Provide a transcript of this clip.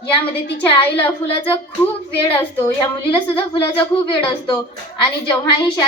यामध्ये तिच्या आईला फुलाचा खूप वेड असतो, या मुलीला सुद्धा फुलाचा खूप वेड असतो आणि जेव्हाही.